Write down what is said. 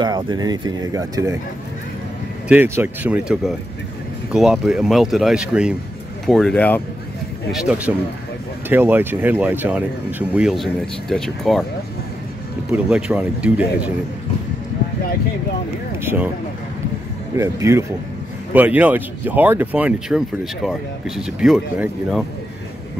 Style than anything they got today. Today it's like somebody took a glop of melted ice cream, poured it out, and they stuck some taillights and headlights on it and some wheels, and that's your car. They put electronic doodads in it. Yeah, I came down here. So, look at that, beautiful. But you know, it's hard to find a trim for this car because it's a Buick, right? You know.